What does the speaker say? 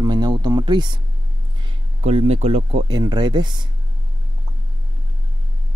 Menú automotriz. Me coloco en redes.